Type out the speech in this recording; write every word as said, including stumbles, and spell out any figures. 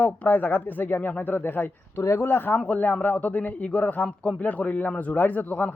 প্রায় জায়গাত গেছে গিয়ে আমি আপনাদের দেখাই। তো রেগুলার কাম করলে আমরা অতদিনে ই ঘরের কাম কমপ্লিট করে দিলাম, আমরা জোড়াই যে তখন।